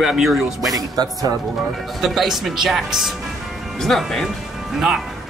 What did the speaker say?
At Muriel's Wedding. That's terrible, no. The Basement Jaxx. Isn't that a band? Nah.